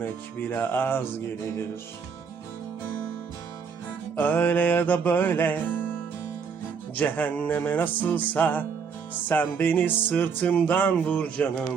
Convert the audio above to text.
Bile az gelir. Öyle ya da böyle, cehenneme nasılsa sen beni sırtımdan vur canım.